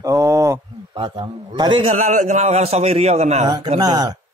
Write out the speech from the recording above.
Oh. 40. Berarti kenal karo Sopir Rio kenal. Nah, kenal.